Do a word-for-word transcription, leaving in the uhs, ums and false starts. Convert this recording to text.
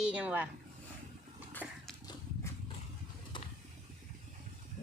ยังวะ